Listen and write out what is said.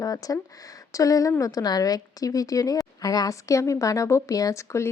আছেন। চলে এলাম নতুন আরও একটি ভিডিও নিয়ে। আর আজকে আমি বানাবো পেঁয়াজ কলি।